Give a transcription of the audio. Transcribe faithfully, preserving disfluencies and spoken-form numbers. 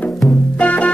(no speech)